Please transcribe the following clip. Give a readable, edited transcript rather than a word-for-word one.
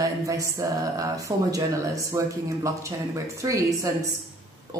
Investor, former journalist working in blockchain and Web3 since